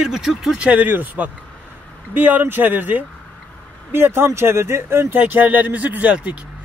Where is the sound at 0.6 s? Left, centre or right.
Centre.